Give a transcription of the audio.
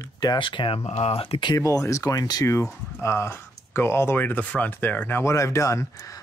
Dash cam, the cable is going to go all the way to the front there. Now what I've done,